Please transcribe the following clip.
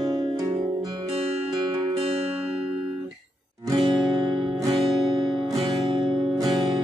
(no speech)